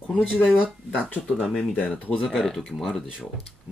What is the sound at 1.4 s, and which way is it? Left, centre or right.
Speech, centre.